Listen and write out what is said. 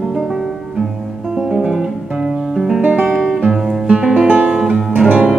(no speech)